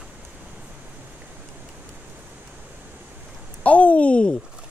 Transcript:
Oh!